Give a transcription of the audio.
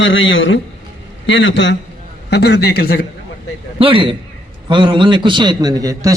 ರೈ ಅವರು ಏನಪ್ಪ ಅಭಿವೃದ್ಧಿಯ ಕೆಲಸಗಳನ್ನು ಮಾಡ್ತಾ ಇದ್ದಾರೆ ನೋಡಿದೆ. ಅವರು ಮೊನ್ನೆ ಖುಷಿ ಆಯ್ತು ನನಗೆ.